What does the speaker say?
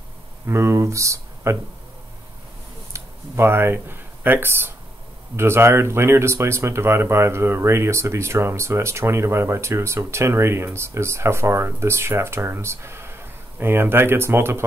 moves by x desired linear displacement divided by the radius of these drums. So that's 20 divided by 2, so 10 radians is how far this shaft turns. And that gets multiplied.